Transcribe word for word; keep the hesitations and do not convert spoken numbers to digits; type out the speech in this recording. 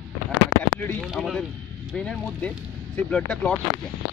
Capillary আমাদের ভেনের মধ্যে সেই ব্লাডটা ক্লট হয়ে যায়।